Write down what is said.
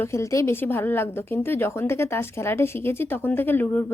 খেলতেই বেশি ভালো লাগতো, কিন্তু যখন থেকে তাস খেলাটা শিখেছি তখন থেকে লুডোর।